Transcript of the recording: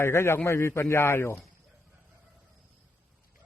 ก็ยังไม่มีปัญญาอยู่